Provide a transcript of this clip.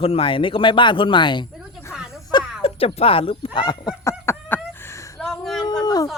คนใหม่ นี่ก็แม่บ้านคนใหม่ ไม่รู้จะผ่านหรือเปล่า จะผ่านหรือเปล่า ลองงานก่อนทดส